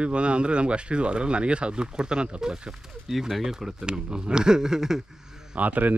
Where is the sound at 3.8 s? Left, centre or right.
Right.